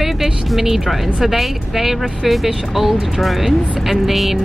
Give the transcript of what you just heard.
Refurbished mini drones. So they refurbish old drones and then